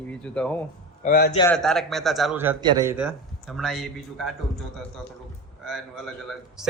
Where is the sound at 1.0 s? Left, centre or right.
Left.